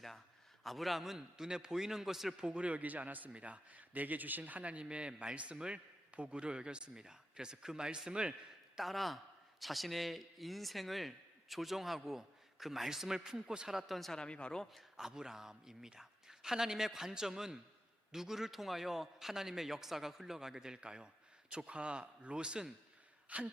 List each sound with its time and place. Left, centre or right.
0.6 s a man's voice: centre
1.4 s a man's voice: centre
2.6 s speech: right
8.8 s a man's voice: centre
14.1 s speech: left
14.6 s a man's voice: centre
14.9 s a man's voice: centre
23.3 s speech: right